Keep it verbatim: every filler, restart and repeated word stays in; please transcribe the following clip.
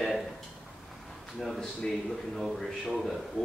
Nervously looking over his shoulder.